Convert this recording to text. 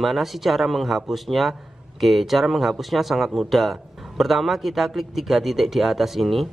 Mana sih cara menghapusnya? Oke, cara menghapusnya sangat mudah. Pertama kita klik 3 titik di atas ini.